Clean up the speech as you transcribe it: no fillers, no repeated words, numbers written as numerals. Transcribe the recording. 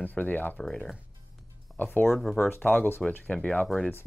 For the operator. A forward reverse toggle switch can be operated.